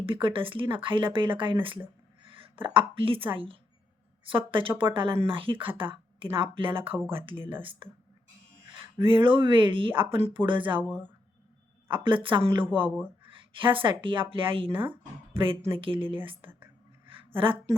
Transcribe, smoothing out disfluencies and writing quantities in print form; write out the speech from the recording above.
बिकट असली ना, खायला प्यायला काय नसलं तर आपलीच आई स्वतःच्या पोटाला नाही खाता तिनं आपल्याला खाऊ घातलेलं असतं. वेळोवेळी आपण पुढं जावं, आपलं चांगलं व्हावं ह्यासाठी आपल्या आईनं प्रयत्न केलेले असतात. रत्न.